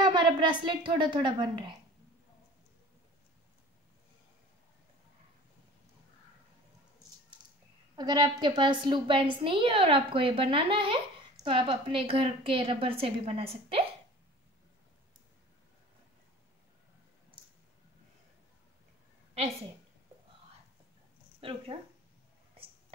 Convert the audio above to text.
हमारा ब्रेसलेट थोड़ा थोड़ा बन रहा है। अगर आपके पास लूप बैंड्स नहीं है और आपको ये बनाना है तो आप अपने घर के रबर से भी बना सकते हैं। ऐसे रुक जा।